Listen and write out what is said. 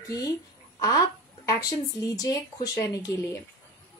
कि आप एक्शंस लीजिए खुश रहने के लिए।